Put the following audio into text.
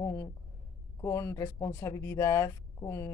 con responsabilidad, con